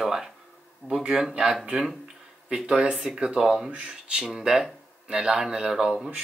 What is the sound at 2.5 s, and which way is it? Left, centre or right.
Speech, centre.